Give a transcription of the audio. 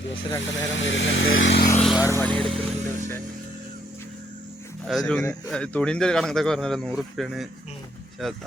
ദിവസം 2 നേരം വരുന്നുണ്ട്, ഒരുപാട് പണിയെടുക്കുന്നുണ്ട്. പക്ഷേ തുണിന്റെ കണക്കൊക്കെ പറഞ്ഞാൽ 100 റുപ്യാണ്. പക്ഷെ.